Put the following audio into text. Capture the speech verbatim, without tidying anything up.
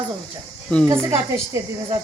Olacak. Hmm. Kısık ateş dediğimiz.